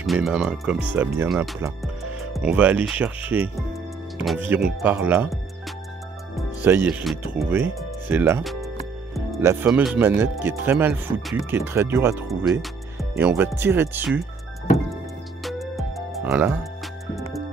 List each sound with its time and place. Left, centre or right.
0.0 s speech: centre
15.4 s music: centre